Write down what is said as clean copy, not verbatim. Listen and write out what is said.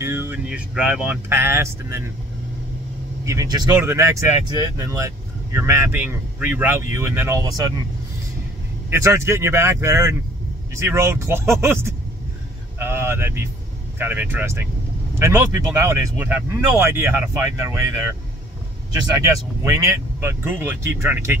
And you just drive on past, and then even just go to the next exit and then let your mapping reroute you, and then all of a sudden it starts getting you back there and you see road closed. That'd be kind of interesting. And most people nowadays would have no idea how to find their way there. Just, I guess, wing it, but Google it keep trying to kick